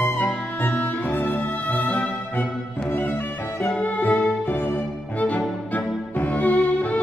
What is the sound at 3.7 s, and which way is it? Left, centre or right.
Music, left.